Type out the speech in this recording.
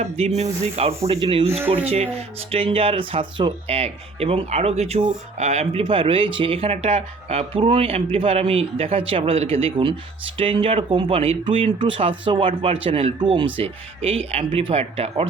দীপ music আউটপুটের জন্য use করছে স্ট্রেঞ্জার 701 এবং আরও কিছু অ্যাম্পলিফায়ার রয়েছে। এখানে একটা পুরনো অ্যাম্পলিফায়ার আমি দেখাচ্ছি আপনাদেরকে, দেখুন স্ট্রেঞ্জার কোম্পানির 2 into 700 watt per channel 2 ওমসে এই অ্যাম্পলিফায়ারটা।